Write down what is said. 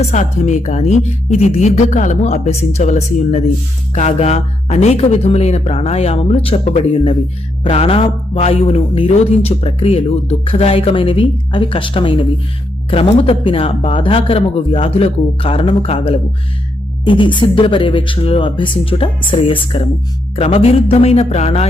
సాధ్యమే కాని ఇది దీర్ఘకాలము అభ్యసించవలసి ఉన్నది. కాగా అనేక విధములైన ప్రాణాయామములు చెప్పబడి ఉన్నవి. ప్రాణవాయువును నిరోధించు ప్రక్రియలు దుఃఖదాయకమైనవి, అవి కష్టమైనవి. క్రమము తప్పిన బాధాకరముగు వ్యాధులకు కారణము కాగలవు. ఇది సిద్ధుల పర్యవేక్షణలో అభ్యసించుట శ్రేయస్కరము. క్రమవిరుద్ధమైన.